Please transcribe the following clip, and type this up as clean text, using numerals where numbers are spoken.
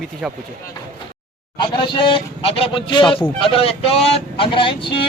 ती शापूची. 1100, 1125. शापू. 1151, 1180.